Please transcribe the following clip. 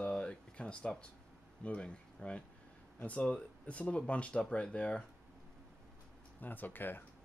It kind of stopped moving, right? And so it's a little bit bunched up right there. That's okay.